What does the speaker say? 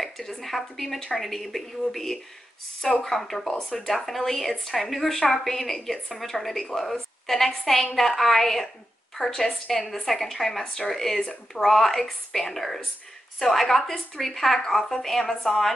It doesn't have to be maternity, but you will be so comfortable. So definitely it's time to go shopping and get some maternity clothes. The next thing that I purchased in the second trimester is bra expanders. So I got this 3-pack off of Amazon.